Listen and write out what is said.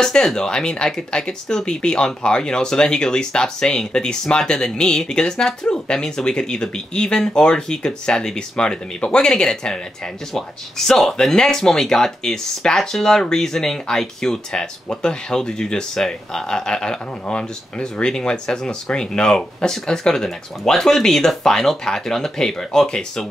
But still though, I mean, I could still be on par, you know, so then he could at least stop saying that he's smarter than me, because it's not true. That means that we could either be even, or he could sadly be smarter than me. But we're gonna get a 10 out of 10, just watch. So, the next one we got is Spatula Reasoning IQ Test. What the hell did you just say? I don't know, I'm just reading what it says on the screen. No. Let's go to the next one. What will be the final pattern on the paper? Okay, so